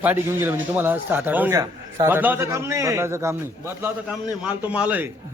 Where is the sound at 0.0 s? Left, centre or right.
Centre.